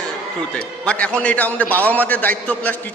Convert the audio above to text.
থ্রুতে। বাট এখন এটা আমাদের বাবা মাদের দায়িত্ব প্লাস।